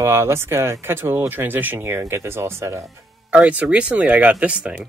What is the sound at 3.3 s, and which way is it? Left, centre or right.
Speech, centre.